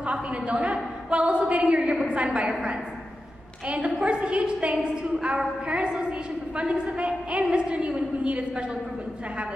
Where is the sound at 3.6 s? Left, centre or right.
Right.